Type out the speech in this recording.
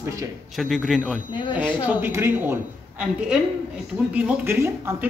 Special. Should be green all. It should be green all. And N, it will be not green until.